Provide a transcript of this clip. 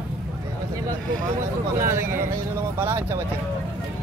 Ini bangku, bangku lalang. Ini lo balanca, baca.